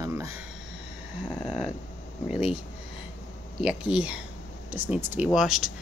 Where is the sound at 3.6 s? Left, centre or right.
Centre.